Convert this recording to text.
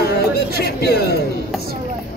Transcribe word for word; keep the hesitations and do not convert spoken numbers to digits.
The champions.